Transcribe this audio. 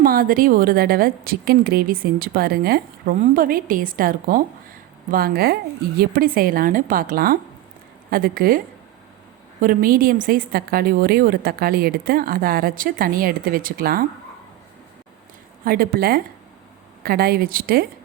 மாதிரி ஒரு தடவை சிக்கன் கிரேவி செஞ்சு பாருங்கள், ரொம்பவே டேஸ்ட்டாக இருக்கும். வாங்க எப்படி செய்யலான்னு பார்க்கலாம். அதுக்கு ஒரு மீடியம் சைஸ் தக்காளி, ஒரே ஒரு தக்காளி எடுத்து அதை அரைச்சி தனியாக எடுத்து வச்சுக்கலாம். அடுப்பில் கடாய் வச்சுட்டு.